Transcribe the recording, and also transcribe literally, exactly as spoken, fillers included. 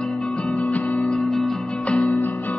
(no speech)